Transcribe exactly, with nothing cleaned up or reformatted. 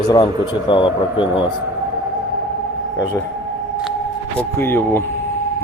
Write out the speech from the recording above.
Зранку читала, прокинулась. Каже, по Києву.